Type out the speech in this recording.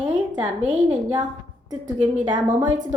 자, may는요. 뜻 두 개입니다. 뭐뭐일지도.